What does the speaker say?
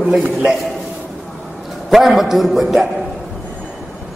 இல்லை, கோயம்புத்தூர் போயிட்டார்.